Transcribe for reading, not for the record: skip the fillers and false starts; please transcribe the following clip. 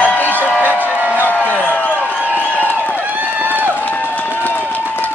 A decent pension and health care.